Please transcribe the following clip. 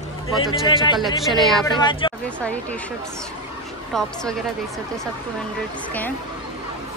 बहुत अच्छा अच्छा कलेक्शन है यहाँ पे। ये सारी T shirts, tops वगैरह देख सकते हो, सब 200 के हैं।